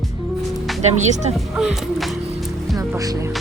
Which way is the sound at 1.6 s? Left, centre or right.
Centre.